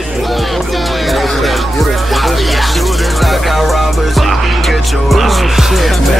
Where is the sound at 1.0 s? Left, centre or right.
Centre.